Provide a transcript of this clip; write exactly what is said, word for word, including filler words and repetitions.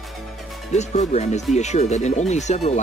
This program is the assure that in only several